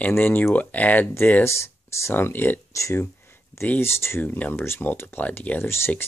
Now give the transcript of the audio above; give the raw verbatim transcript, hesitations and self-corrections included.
And then you will add this, sum it to these two numbers multiplied together, six.